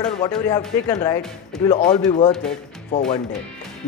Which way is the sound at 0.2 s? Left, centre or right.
Centre.